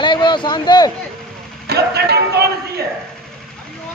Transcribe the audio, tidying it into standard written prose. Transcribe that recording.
शांत। कटिंग कौन सी है?